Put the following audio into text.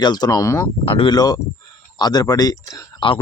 వెళ్తున్నాము. అడవిలో ఆధారపడి ఆకులు.